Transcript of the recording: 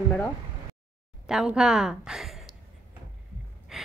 Mero. Tamkha.